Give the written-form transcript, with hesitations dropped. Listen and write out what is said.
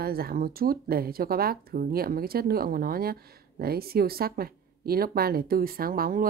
Giảm một chút để cho các bác thử nghiệm cái chất lượng của nó nhé. Đấy, siêu sắc này, inox 304 sáng bóng luôn.